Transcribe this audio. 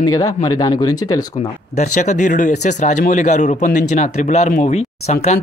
కదా, మరి దాని గురించి తెలుసుకుందాం. దర్శక ధీరుడు ఎస్ఎస్ రాజమౌళి గారు రూపొందించిన RRR movie Sankranti.